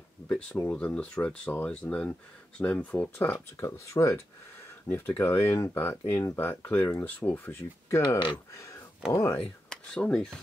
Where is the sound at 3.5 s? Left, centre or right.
Left.